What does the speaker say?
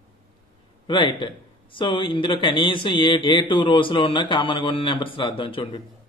Right. So ఇందులో కనీసం ఏ two రోస్లో ఉన్న కామన్గా ఉన్న నెంబర్స్ రాద్దాం చూడండి.